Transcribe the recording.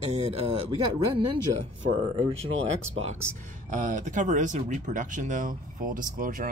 And we got Red Ninja for our original Xbox. The cover is a reproduction, though, full disclosure.